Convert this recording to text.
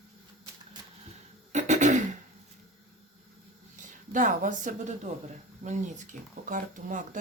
Да, у вас все буде добре, Хмельницький, по карту Маг.